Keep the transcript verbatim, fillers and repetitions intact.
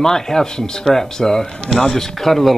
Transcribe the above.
Might have some scraps of, and I'll just cut a little.